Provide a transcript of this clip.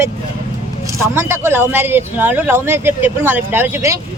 సమంతకు love marriage చేసుకున్నాడు. Love marriage చెప్పుడు మళ్ళీ డైవర్స్ చెప్పి.